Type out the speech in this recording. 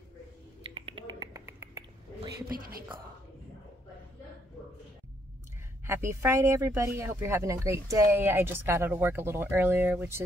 Where's your baby Michael? Happy Friday, everybody. I hope you're having a great day. I just got out of work a little earlier, which